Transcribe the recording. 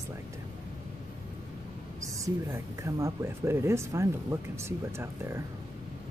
Like to see what I can come up with, but it is fun to look and see what's out there.